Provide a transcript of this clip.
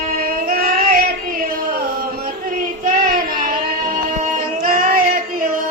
गायती मथुरीचा नारा गायती.